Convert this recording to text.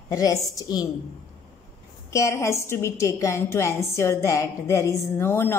Rest in. Care has to be taken to ensure that there is no